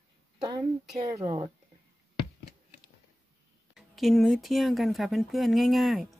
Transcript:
ตำแครอท กินมื้อเที่ยงกันค่ะเพื่อนๆง่ายๆ